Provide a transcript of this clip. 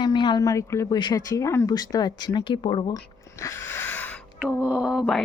আমি আলমারি খুলে বসে আছি, আমি বুঝতে পারছি না কি পরবো। তো বাইরে।